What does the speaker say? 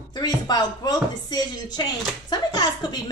Three is about growth, decision, change. Some of you guys could be